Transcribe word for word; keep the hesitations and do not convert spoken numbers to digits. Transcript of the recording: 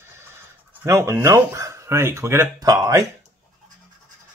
Nope and nope. Right, can we get a pie?